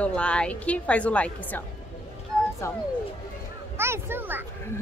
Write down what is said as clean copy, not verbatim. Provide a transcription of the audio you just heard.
O like, faz o like assim, ó. Só. Mais uma.